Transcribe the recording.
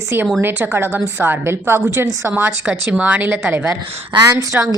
தேசிய முன்னேற்றக் கழகம் சார்பில் பகுஜன் சமாஜ் கட்சி மாநில தலைவர் ஆம்ஸ்ட்ராங்.